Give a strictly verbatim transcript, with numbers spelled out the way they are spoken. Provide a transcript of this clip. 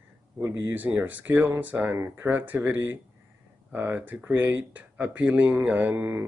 We'll be using your skills and creativity uh, to create appealing and